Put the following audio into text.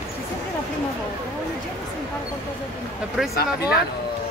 È sempre la prima volta, ogni giorno si impara qualcosa di nuovo. La prossima volta.